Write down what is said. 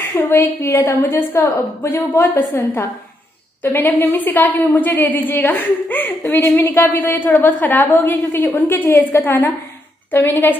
वो एक पीड़ा था, मुझे वो बहुत पसंद था। तो मैंने अपनी अम्मी से कहा कि मुझे दे दीजिएगा। तो मेरी अम्मी ने कहा अभी तो ये थोड़ा बहुत ख़राब हो गया क्योंकि ये उनके जहेज़ का था ना। तो मैंने कहा।